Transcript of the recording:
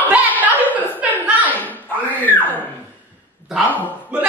Back, thought he was gonna spend the night. Dog. But